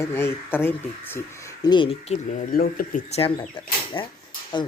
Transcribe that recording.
ഞാൻ ഇത്രയും പിച്ചി. ഇനി എനിക്ക് മേളിലോട്ട് പിച്ചാൻ പറ്റത്തില്ല. അത്.